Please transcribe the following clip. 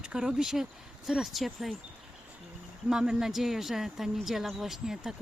Robi się coraz cieplej. Mamy nadzieję, że ta niedziela właśnie tak.